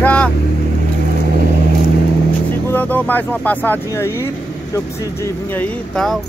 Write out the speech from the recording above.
Já. Segunda eu dou mais uma passadinha aí, que eu preciso de vir aí e tal.